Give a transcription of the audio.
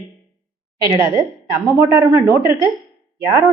என்னடா அது, நம்ம மோட்டார் ரூம்ல நோட்டு இருக்கு, யாரோட?